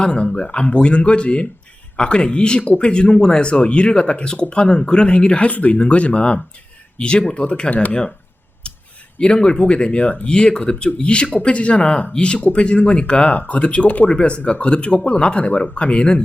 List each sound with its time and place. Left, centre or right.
0.0 s speech: centre
7.7 s speech: left
8.7 s a sound: left
9.1 s speech: centre